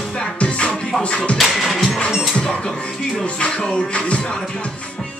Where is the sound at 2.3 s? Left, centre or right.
Left.